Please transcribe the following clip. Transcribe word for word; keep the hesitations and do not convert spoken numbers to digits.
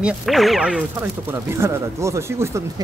미안. 오, 아유, 살아있었구나. 미안하다. 누워서 쉬고 있었네.